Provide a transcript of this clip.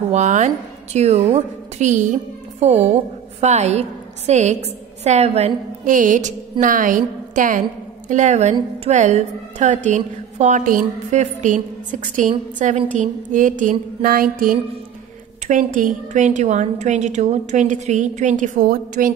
1, 2, 3, 4, 5, 6, 7, 8, 9, 10, 11, 12, 13, 14, 15, 16, 17, 18, 19, 20, 21, 22, 23, 24, 20.